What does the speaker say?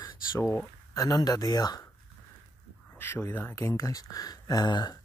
So, and under there, I'll show you that again, guys.